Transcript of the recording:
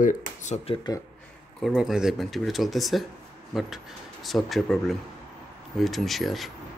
সফটওয়্যারটা করবো আপনারা দেখবেন টিভিটা চলতেছে, but software problem, wisdom share.